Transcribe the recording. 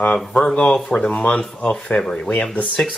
Virgo for the month of February. We have the Six